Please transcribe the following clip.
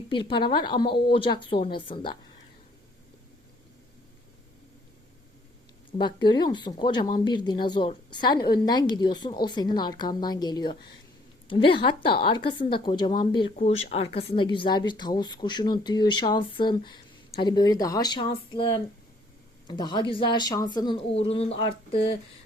Bir para var ama o Ocak sonrasında. Bak görüyor musun? Kocaman bir dinozor. Sen önden gidiyorsun, o senin arkandan geliyor. Ve hatta arkasında kocaman bir kuş, arkasında güzel bir tavus kuşunun tüyü, şansın. Hani böyle daha şanslı, daha güzel şansının uğrunun arttığı,